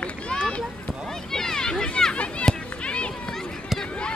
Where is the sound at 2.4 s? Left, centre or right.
Left.